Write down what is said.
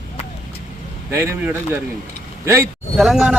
ధైర్యం ఇవ్వడం జరిగింది. జై తెలంగాణ.